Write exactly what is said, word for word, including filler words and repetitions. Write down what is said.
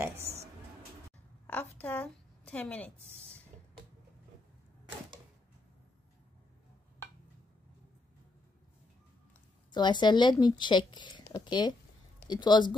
Guys, after ten minutes, so I said let me check. Okay, it was good.